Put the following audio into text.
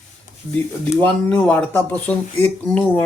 દીવાનની વાર્તા પ્રસંગ એકનું.